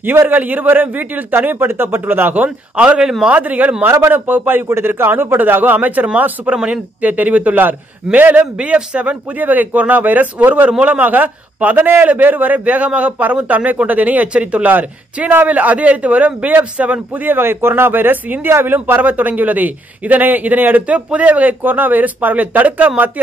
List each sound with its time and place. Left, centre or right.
0.0 s a man's voice: right
3.3 s a man's voice: right
4.6 s a man's voice: right
6.5 s a man's voice: centre
7.0 s a man's voice: right
9.4 s a man's voice: right
10.7 s a man's voice: right
11.0 s a man's voice: right
17.1 s speech: right
19.0 s a man's voice: right